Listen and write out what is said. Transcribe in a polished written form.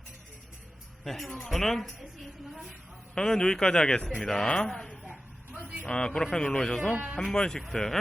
네, 저는 여기까지 하겠습니다. 보라카이 놀러 오셔서 한 번씩들.